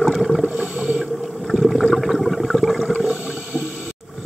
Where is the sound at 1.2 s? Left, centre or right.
Centre.